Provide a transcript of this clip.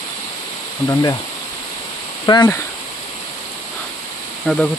ଡଣ୍ଡିଆ। Friend, ଦେଖୁ।